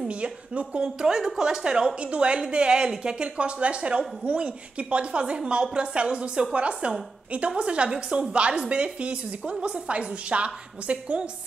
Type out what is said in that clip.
No controle do colesterol e do LDL, que é aquele colesterol ruim que pode fazer mal para as células do seu coração. Então você já viu que são vários benefícios e quando você faz o chá, você